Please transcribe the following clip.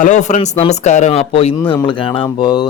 Hello friends, നമസ്കാരം. അപ്പോൾ ഇന്ന് നമ്മൾ കാണാൻ പോകുന്നത്